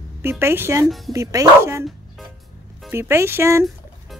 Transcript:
Be patient, be patient, be patient.